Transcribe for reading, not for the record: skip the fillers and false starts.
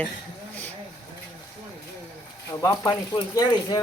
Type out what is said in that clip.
બાફાની ફૂલ કેરી છે.